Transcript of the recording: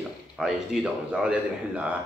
هاي جديدة، غادي نحلها.